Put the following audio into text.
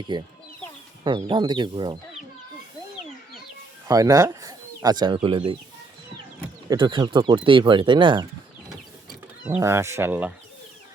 দিকে, ডান দিকে ঘোরাও। হয় না? আচ্ছা, আমি খুলে দিই। একটু খেয়াল তো করতেই পারি, তাই না? মাশাল্লাহ।